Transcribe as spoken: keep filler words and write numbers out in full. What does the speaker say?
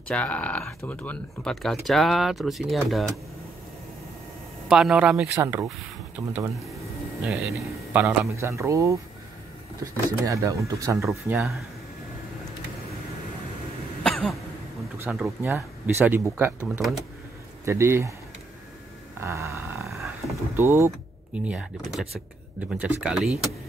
Kaca, teman-teman, tempat kaca. Terus ini ada panoramic sunroof, teman-teman. Ya, ini panoramic sunroof. Terus di sini ada untuk sunroofnya. Untuk sunroofnya bisa dibuka, teman-teman. Jadi ah, tutup ini ya, dipencet dipencet sekali.